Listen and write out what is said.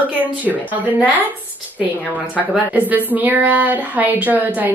Look into it. Now, the next thing I want to talk about is this Murad Hydrodynamic.